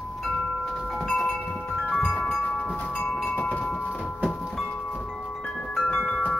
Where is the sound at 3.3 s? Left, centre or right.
Left.